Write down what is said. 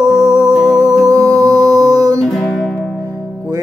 Quê.